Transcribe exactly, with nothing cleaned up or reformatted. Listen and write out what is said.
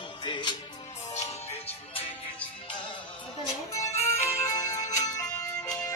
ছুটে ছুটে গেছিলাম। এখানে।